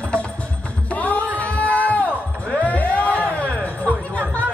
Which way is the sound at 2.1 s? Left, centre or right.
Left.